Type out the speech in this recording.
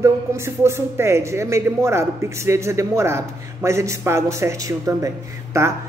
Como se fosse um TED. É meio demorado, o Pix deles é demorado, mas eles pagam certinho também, tá?